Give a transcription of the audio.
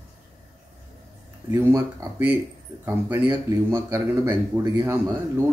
ලියුමක් අපේ කම්පැනියක් ලියුමක් අරගෙන බැංකුවට ගියාම ලෝන්.